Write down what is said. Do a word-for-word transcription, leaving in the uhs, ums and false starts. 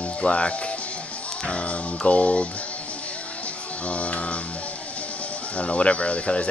Black, um, gold, um, I don't know, whatever other colors.